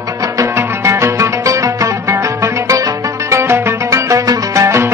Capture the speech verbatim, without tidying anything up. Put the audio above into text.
(no speech)